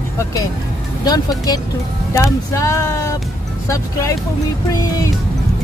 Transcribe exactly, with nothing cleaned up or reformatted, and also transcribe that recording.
Okay, don't forget to thumbs up, subscribe for me, please.